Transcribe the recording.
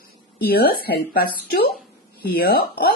Ears help us to hear or